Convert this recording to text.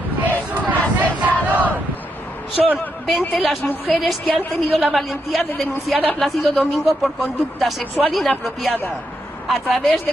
Es un asediador. Son 20 las mujeres que han tenido la valentía de denunciar a Plácido Domingo por conducta sexual inapropiada, a través de